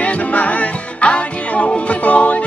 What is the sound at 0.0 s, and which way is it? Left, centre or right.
Music, left.